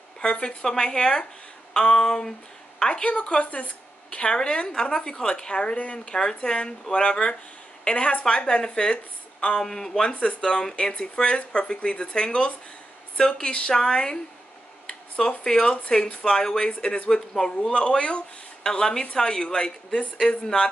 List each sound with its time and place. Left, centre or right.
0.2 s speech: left
2.8 s speech: left
6.0 s speech: centre